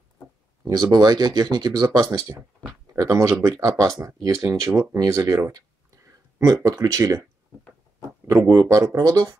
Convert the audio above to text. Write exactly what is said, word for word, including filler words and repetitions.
Не забывайте о технике безопасности. Это может быть опасно, если ничего не изолировать. Мы подключили другую пару проводов.